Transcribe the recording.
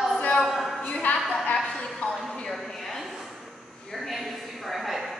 So you have to actually call into your hand. Your hand is too far ahead.